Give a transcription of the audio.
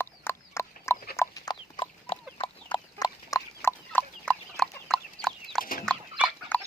(no speech)